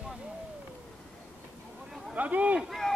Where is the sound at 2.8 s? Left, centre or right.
Centre.